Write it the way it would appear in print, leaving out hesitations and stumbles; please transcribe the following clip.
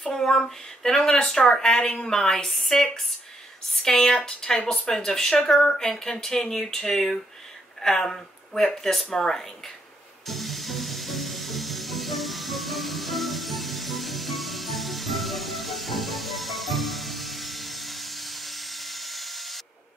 Form. Then I'm going to start adding my 6 scant tablespoons of sugar and continue to whip this meringue.